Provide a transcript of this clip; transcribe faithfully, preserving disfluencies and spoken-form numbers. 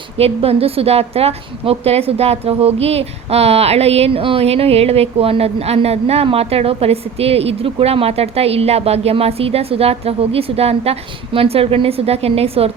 ಎದ್ದು ಬಂದು ಸುಧಾ ಹತ್ರ ಹೋಗ್ತಾರೆ. ಸುಧಾ ಹತ್ರ ಹೋಗಿ ಅಳ ಏನು ಏನೋ ಹೇಳಬೇಕು ಅನ್ನೋದನ್ನ ಅನ್ನೋದನ್ನ ಮಾತಾಡೋ ಪರಿಸ್ಥಿತಿ ಇದ್ದರೂ ಕೂಡ ಮಾತಾಡ್ತಾ ಇಲ್ಲ ಭಾಗ್ಯಮ್ಮ. ಸೀದಾ ಸುಧಾ ಹತ್ರ ಹೋಗಿ ಸುಧಾ ಅಂತ ಮನ್ಸೊಳಗಡೆ ಸುಧಾ ಕೆನ್ನೆಗೆ ಸೋರ್ತಾ.